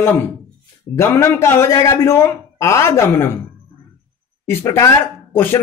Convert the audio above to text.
गमनम का हो जाएगा विलोम आगमनम। इस प्रकार क्वेश्चन।